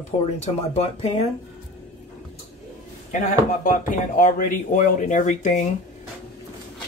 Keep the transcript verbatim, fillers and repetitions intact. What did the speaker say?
Pour it into my Bundt pan. And I have my Bundt pan already oiled and everything.